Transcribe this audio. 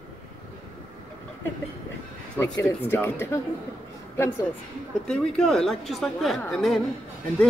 It's not sticking down. It down. Plum sauce. But there we go, like just like that. And then.